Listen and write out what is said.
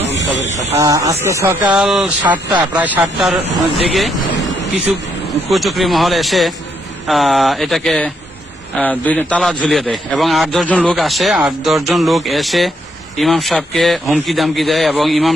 আজকে সকাল 7টা, প্রায় 7টার দিকে কিছু কুচক্রী মহল এসে এটাকে দুই তালা ঝুলিয়ে দেয় এবং 8-10 জন লোক আসে। 8-10 জন লোক এসে ইমাম সাহেবকে হুমকি দামকি দেয় এবং ইমাম।